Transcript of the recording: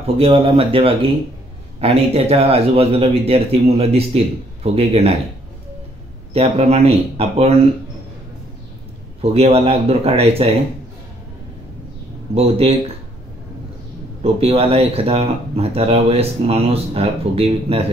फुगेवाला मध्यभागी आणि त्याच्या आजूबाजूला विद्यार्थी मुलं दिसतील फुगे घेणारे. त्याप्रमाणे आपण फुगेवाला अगोदर काढायचा आहे. बहुतेक टोपीवाला एखादा म्हातारा वयस्क माणूस हा फुगे विकण्यासाठी.